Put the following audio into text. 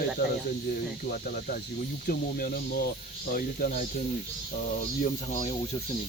같아요. 따라서 이제 이렇게 왔다 갔다 하시고 6.5면은 뭐 일단 하여튼 위험 상황에 오셨으니까.